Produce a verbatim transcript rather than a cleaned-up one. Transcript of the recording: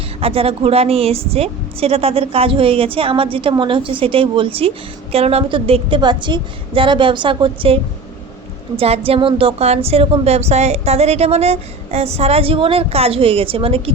আর যারা ঘোড়া নিয়ে এসছে সেটা তাদের কাজ হয়ে গেছে। আমার যেটা মনে হচ্ছে সেটাই বলছি, কেননা আমি তো দেখতে পাচ্ছি যারা ব্যবসা করছে, যার যেমন দোকান সেরকম ব্যবসায় তাদের এটা মানে সারা জীবনের কাজ হয়ে গেছে, মানে কি।